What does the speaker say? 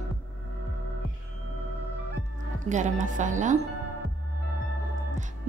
Garam masala.